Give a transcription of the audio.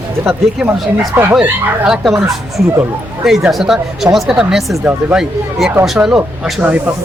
যেটা দেখে মানুষ ইন্সপায়ার হয়ে আর একটা মানুষ শুরু করলো। এই যা সেটা সমাজকে একটা মেসেজ দেওয়া যে ভাই এই একটা অসহায় লোক, আসুন আমি 5,000।